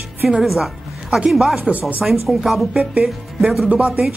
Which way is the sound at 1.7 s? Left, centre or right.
Right.